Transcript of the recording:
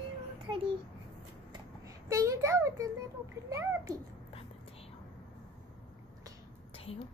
Little tiny. Then you're done with the little Penelope. About the tail. Okay. Tail.